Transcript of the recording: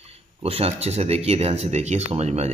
Question अच्छे से देखिए, ध्यान से देखिए, समझ में आ जाए।